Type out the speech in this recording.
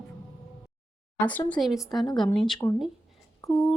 ఆశ్రమం సేవిస్తాను, గమనించుకోండి.